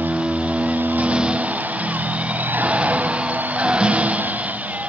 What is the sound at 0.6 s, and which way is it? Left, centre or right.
Vehicle, right.